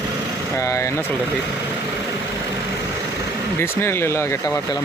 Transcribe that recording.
என்ன சொல்கிறது, டிக்ஷனரியில் இல்லாத கெட்ட வார்த்தையெல்லாம்.